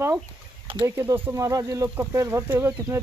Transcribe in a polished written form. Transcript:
रहा हूँ। देखिए दोस्तों, महाराज जी लोग का पेट भरते हुए कितने।